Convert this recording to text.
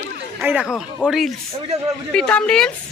এই দেখো ও reels, Pritam reels.